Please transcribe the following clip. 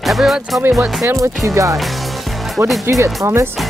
Everyone tell me what sandwich you got. What did you get, Thomas?